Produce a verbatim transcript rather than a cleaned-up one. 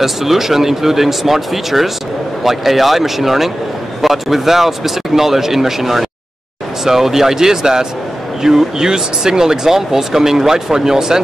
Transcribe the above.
A solution including smart features like A I, machine learning, but without specific knowledge in machine learning. So the idea is that you use signal examples coming right from your sensor.